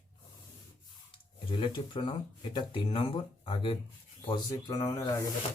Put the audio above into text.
Relative pronoun, এটা 3 নম্বর। আগে possessive প্রোনাউনের আগে যেটা।